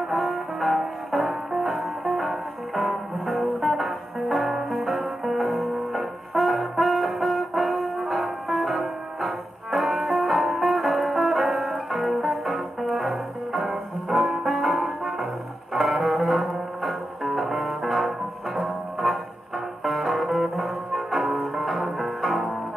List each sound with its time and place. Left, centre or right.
0.1 s music: centre